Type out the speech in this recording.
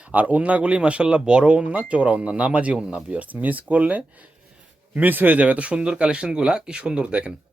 আর ওন্নাগুলি মাশাআল্লাহ বড় ওন্না, চওড়া ওন্না, নামাজি ওন্না ভিউয়ার্স, মিস করলে মিস হয়ে যাবে। এত সুন্দর কালেকশনগুলা কি সুন্দর দেখেন।